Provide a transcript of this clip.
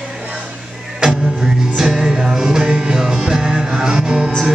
Every day I wake up and I hope to.